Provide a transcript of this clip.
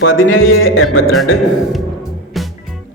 1782.